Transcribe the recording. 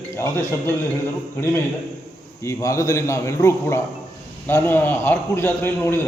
ಯಾವುದೇ ಶಬ್ದದಲ್ಲಿ ಹೇಳಿದರೂ ಕಡಿಮೆ ಇದೆ. ಈ ಭಾಗದಲ್ಲಿ ನಾವೆಲ್ಲರೂ ಕೂಡ, ನಾನು ಹಾರಕೂಡ ಜಾತ್ರೆಯಲ್ಲಿ ನೋಡಿದರೆ.